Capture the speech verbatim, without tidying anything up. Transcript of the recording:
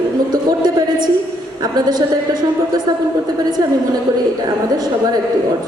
উন্মুক্ত করতে পেরেছি, আপনাদের সাথে একটা সম্পর্ক স্থাপন করতে পেরেছি। আমি মনে করি এটা আমাদের সবার একটি অর্জন।